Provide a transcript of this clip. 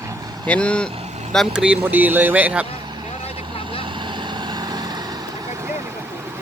เห็นดำกรีนพอดีเลยแวะครับ เดี๋ยวเราจะกลับแล้ว